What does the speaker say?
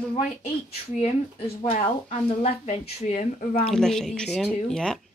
The right atrium as well, and the left ventrium around the left atrium, these two. Yeah.